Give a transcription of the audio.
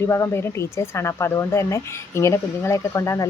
ഭൂരിഭാഗം പേരും ടീച്ചേഴ്സാണ്. അപ്പോൾ അതുകൊണ്ട് തന്നെ ഇങ്ങനെ കുഞ്ഞുങ്ങളെയൊക്കെ കൊണ്ടാൽ നല്ല.